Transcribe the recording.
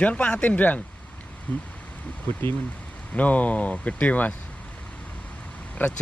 Jangan patin, Dang. Gede men. No, gede, Mas.